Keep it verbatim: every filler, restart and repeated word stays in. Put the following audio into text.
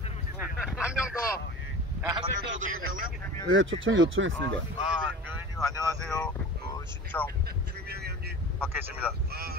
한 명 더. 한 명 더. 예, 초청 요청했습니다. 아, 명현님 안녕하세요. 어, 신청 받겠습니다.